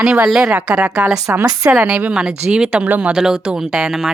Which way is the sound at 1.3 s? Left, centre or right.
Right.